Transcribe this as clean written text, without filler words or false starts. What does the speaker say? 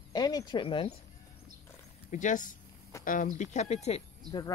Any treatment, we just decapitate the